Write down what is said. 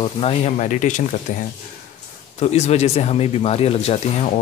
और ना ही हम मेडिटेशन करते हैं, तो इस वजह से हमें बीमारियां लग जाती हैं।